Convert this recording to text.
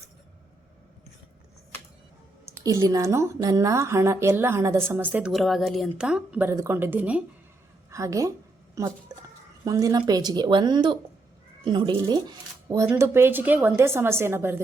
ಇಲ್ಲಿ ನಾನು ನನ್ನ ಎಲ್ಲ ಹಣದ ಸಮಸ್ಯೆ ದೂರವಾಗಲಿ ಅಂತ ಬರೆದುಕೊಂಡಿದ್ದೇನೆ. ಹಾಗೆ ಮತ್ತು ಮುಂದಿನ ಪೇಜ್ಗೆ ಒಂದು ನೋಡಿ, ಇಲ್ಲಿ ಒಂದು ಪೇಜ್ಗೆ ಒಂದೇ ಸಮಸ್ಯೆಯನ್ನು.